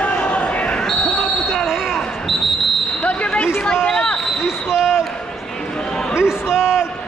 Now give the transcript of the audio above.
Come up with that hand. Build your base, Eli, get up. Knee slide. Knee slide.